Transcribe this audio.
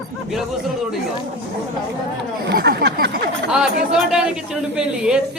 ఇలా కూర్చున్నాడు చూడు ఇగో. ఆ గిసోటానికి చిన్న పెళ్లి.